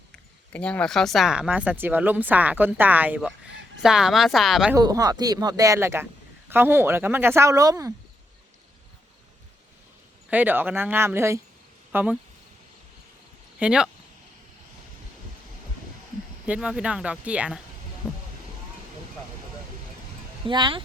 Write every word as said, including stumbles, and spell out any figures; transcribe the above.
ก็ยังว่าเขาสามาสัจจิว่าล่มสาคนตายบ่สามาสาไปหูหอบทีบหอบแดนแล้วกะเขาหูแล้วก็มันก็เศร้าลม เฮ้ยดอกกันนางงามเลยเฮ้ยพอมึง เห็นเยอะ เห็นว่าพี่น้องดอกเกี้ยนะ ยัง